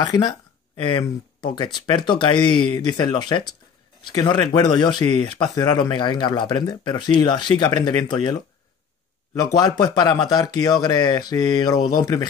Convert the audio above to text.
Página en Pokéexperto, que ahí dicen los sets. Es que no recuerdo yo si Espacio Raro Mega Gengar lo aprende, pero sí, sí que aprende viento hielo. Lo cual, pues para matar Kyogre y Groudon.